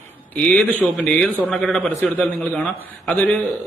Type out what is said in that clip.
ഏത് ഷോപ്പിന്റെ ഏത് സ്വർണ്ണക്കടയുടെ പരസ്യം എടുത്താലും നിങ്ങൾ കാണാം, അതൊരു